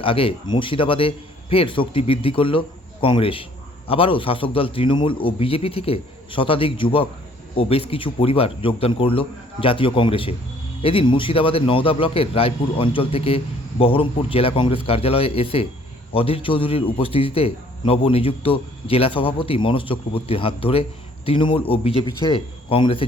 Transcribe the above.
আগে মুর্শিদাবাদে ফের শক্তি বৃদ্ধি করল কংগ্রেস। আবারও শাসক দল তৃণমূল ও বিজেপি থেকে শতাধিক যুবক ও বেশ কিছু পরিবার যোগদান করল জাতীয় কংগ্রেসে। এদিন মুর্শিদাবাদের নওদা ব্লকের রায়পুর অঞ্চল থেকে বহরমপুর জেলা কংগ্রেস কার্যালয়ে এসে অধীর চৌধুরীর উপস্থিতিতে নবনিযুক্ত জেলা সভাপতি মনোজ চক্রবর্তীর হাত ধরে তৃণমূল ও বিজেপি ছেড়ে কংগ্রেসে।